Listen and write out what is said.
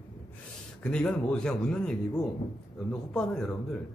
근데 이거는 뭐 그냥 웃는 얘기고, 여러분들 호빠는 여러분들.